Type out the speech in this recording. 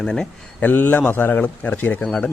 തന്നെ എല്ലാ മസാലകളും ഇറച്ചിയിലേക്ക് അങ്ങോട്ട്.